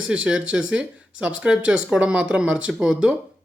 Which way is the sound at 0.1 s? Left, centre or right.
Centre.